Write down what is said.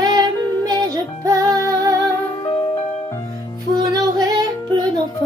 Mais je pars, vous n'aurez plus d'enfants.